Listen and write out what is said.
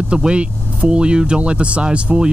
The weight fool you, don't let the size fool you.